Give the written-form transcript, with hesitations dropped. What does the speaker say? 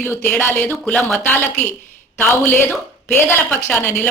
తేడా లేదు, కుల మతాలకి తావు లేదు, పేదల పక్షాన.